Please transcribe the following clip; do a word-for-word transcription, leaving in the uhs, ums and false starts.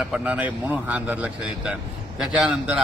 पडणार नाही, म्हणून हा अंदाज लक्षात यायचा. त्याच्यानंतर.